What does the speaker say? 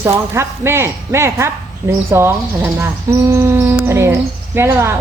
2ครับแม่แม่ครับ12ท่านว่า อืม อันนี้แม่แล้วว่า